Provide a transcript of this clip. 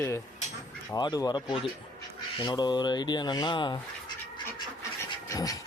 ஆடு வரப்போகுது. என்னோட ஒரு ஐடியா என்னென்னா,